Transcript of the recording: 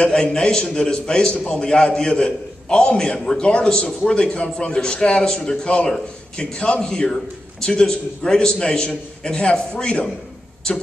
A nation that is based upon the idea that all men, regardless of where they come from, their status or their color, can come here to this greatest nation and have freedom to